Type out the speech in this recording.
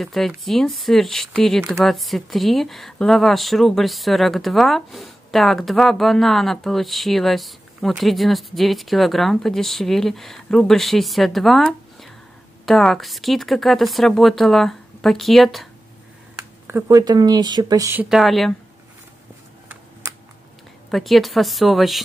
1, сыр 4,23, лаваш рубль 42. Так, 2 банана получилось. Вот 3,99 килограмм подешевели. Рубль 62. Так, скидка какая-то сработала. Пакет какой-то мне еще посчитали. Пакет фасовочный.